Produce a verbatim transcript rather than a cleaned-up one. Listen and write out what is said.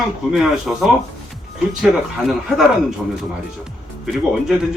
구매하셔서 교체가 가능하다라는 점에서 말이죠. 그리고 언제든지.